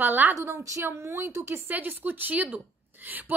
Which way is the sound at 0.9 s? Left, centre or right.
Right.